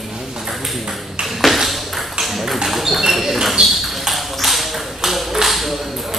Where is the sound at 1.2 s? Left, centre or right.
Centre.